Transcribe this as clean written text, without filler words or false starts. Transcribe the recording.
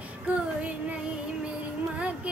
कोई नहीं मेरी माँ के।